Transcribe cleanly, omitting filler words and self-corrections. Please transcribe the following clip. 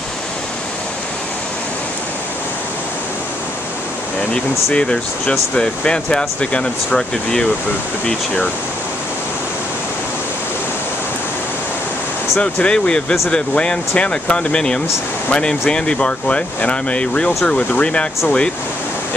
And you can see there's just a fantastic unobstructed view of the beach here. So today we have visited Lantana Condominiums. My name's Andy Barclay, and I'm a realtor with RE/MAX Elite.